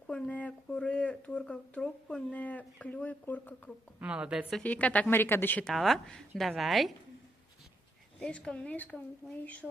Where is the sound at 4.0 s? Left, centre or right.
Centre.